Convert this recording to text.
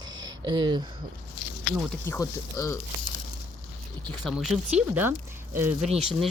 Ну, таких от тих самих живців, да? Верніше, не.